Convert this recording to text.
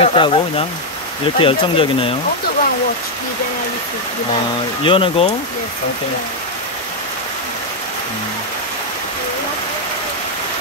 했다고 그냥 이렇게 열정적이네요. Also go and watch the penalty. 아, you wanna go? Yes. Okay.